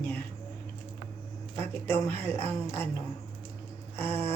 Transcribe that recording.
Niya. Bakit daw mahal ang ano?